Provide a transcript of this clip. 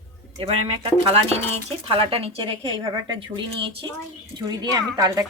এবার আমি একটা থালা নিয়ে নিয়েছি, থালাটা নিচে রেখে এইভাবে একটা ঝুড়ি নিয়েছি, ঝুড়ি দিয়ে আমি তালটাকে।